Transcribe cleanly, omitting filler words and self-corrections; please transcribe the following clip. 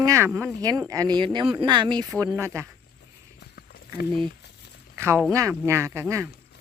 งามมันเห็นอันนี้เนี่ยหน้ามีฝุ่นเนาะจ้ะ อันนี้ เขางามหญ้าก็งาม